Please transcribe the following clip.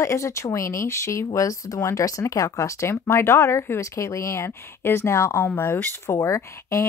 Is a Chiweenie. She was the one dressed in a cow costume. My daughter, who is Kaylee Ann, is now almost 4, and